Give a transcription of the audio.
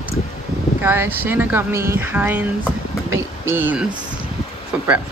Guys, Shayna got me Heinz baked beans for breakfast.